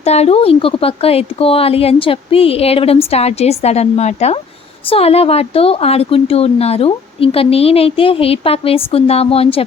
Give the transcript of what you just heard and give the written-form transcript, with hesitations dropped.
ఇంకొక పక్క ఎత్తుకోవాలి అని చెప్పి ఏడవడం స్టార్ట్ చేస్తాడనమాట. సో అలా వాటితో ఆడుకుంటూ ఉన్నారు. ఇంకా నేనైతే హెయిర్ ప్యాక్ వేసుకుందాము అని చెప్పి.